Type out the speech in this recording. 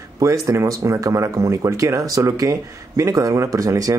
Pues tenemos una cámara común y cualquiera, solo que viene con alguna personalización.